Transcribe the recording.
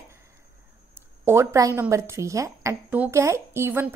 Odd prime number 3 है and 2 क्या है, इवन।